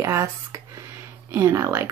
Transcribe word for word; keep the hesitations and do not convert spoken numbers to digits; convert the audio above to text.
And I like